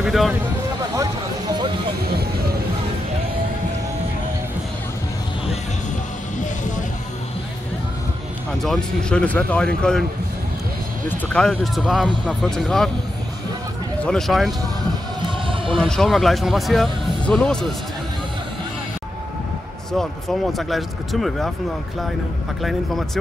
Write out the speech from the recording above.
Wieder. Ansonsten schönes Wetter heute in Köln. Nicht zu kalt, nicht zu warm, knapp 14 Grad. Sonne scheint. Und dann schauen wir gleich mal, was hier so los ist. So, und bevor wir uns dann gleich ins Getümmel werfen, noch ein paar kleine Informationen.